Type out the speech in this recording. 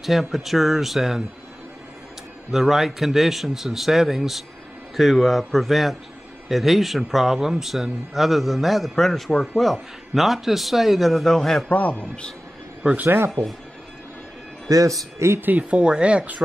Temperatures and the right conditions and settings to prevent adhesion problems, and other than that, the printers work well. Not to say that I don't have problems. For example, this ET4X